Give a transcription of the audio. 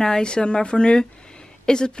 Maar voor nu is het